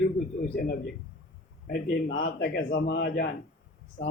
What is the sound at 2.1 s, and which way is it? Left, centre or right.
A man's voice, left.